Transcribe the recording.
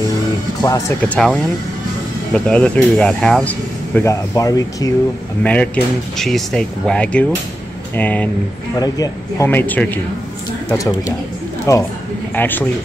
A classic Italian, but the other three we got halves. We got a barbecue American cheesesteak Wagyu, and what I get? Homemade turkey. That's what we got. Oh, actually,